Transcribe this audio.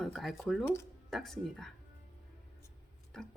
이렇게 알코올로 닦습니다. 닦고.